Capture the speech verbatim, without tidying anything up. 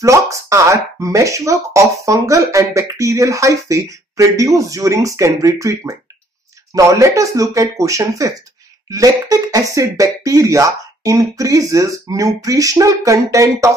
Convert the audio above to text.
Flocs are meshwork of fungal and bacterial hyphae produced during secondary treatment. Now let us look at question fifth. Lactic acid bacteria increases nutritional content of